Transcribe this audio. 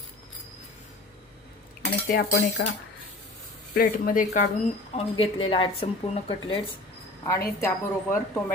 आणि ते आपण एका प्लेटमध्ये काढून घेतलेले आहेत संपूर्ण कटलेट्स आणि त्याबरोबर टोमॅटो.